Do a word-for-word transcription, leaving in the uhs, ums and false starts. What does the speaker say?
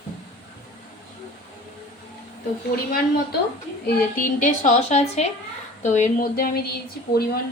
তো পরিমাণ মতো এই যে তিনটে সস আছে, তো এর মধ্যে আমি দিয়ে দিচ্ছি পরিমাণ।